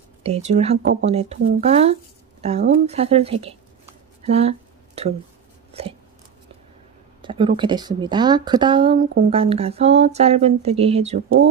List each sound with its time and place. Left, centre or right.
0.2 s speech: centre
4.2 s a sound: centre
7.2 s speech: centre